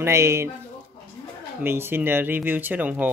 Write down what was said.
Hôm nay mình xin review chiếc đồng hồ.